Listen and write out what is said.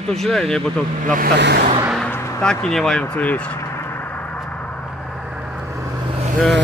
To źle, nie? Bo to dla ptaków. Ptaki nie mają co jeść.